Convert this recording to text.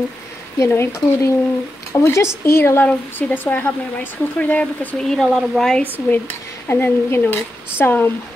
You know, including, we just eat a lot of, see, that's why I have my rice cooker there, because we eat a lot of rice with, and then, you know, some